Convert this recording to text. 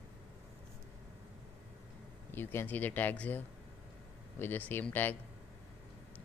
You can see the tags here with the same tag.